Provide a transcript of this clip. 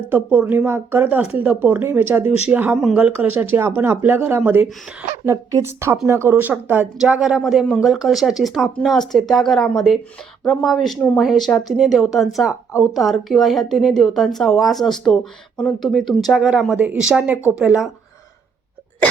तर पौर्णिमा करत असतील तर पौर्णिमेच्या दिवशी हा मंगल कलशाची आपण आपल्या घरामध्ये नक्कीच स्थापना करू शकता. ज्या घरामध्ये मंगल कलशाची स्थापना असते त्या घरामध्ये ब्रह्मा, विष्णू, महेश या तिन्ही देवतांचा अवतार किंवा ह्या तिन्ही देवतांचा वास असतो. म्हणून तुम्ही तुमच्या घरामध्ये ईशान्य कोपऱ्याला.